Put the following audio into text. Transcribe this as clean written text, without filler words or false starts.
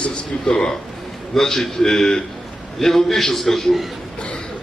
Місяць-півтора. Значить, я вам більше скажу.